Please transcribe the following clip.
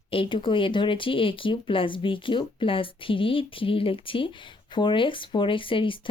এইটুকু এ ধরেছি, a cube plus b cube plus three three লিখছি, four x, four এক্সের।